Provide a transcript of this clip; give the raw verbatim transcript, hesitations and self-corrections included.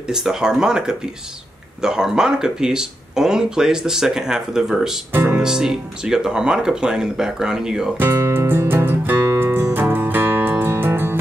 It's the harmonica piece. The harmonica piece only plays the second half of the verse from the C. So you got the harmonica playing in the background and you go.